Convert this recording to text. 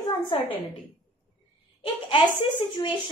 Uncertainty. एक ऐसी situation.